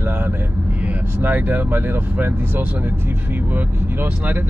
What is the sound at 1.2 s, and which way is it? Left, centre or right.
Speech, right.